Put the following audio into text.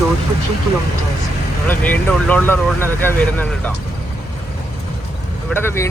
Road for 3 kilometers. നമ്മൾ വീണ്ടും ഉള്ളുള്ള റോഡിനൊക്കെ വരുന്നുണ്ട് കേട്ടോ. ഇവിടെയൊക്കെ വീണ്ടും.